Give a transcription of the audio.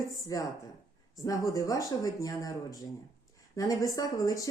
Свята з нагоди вашого дня народження. На небесах величезна.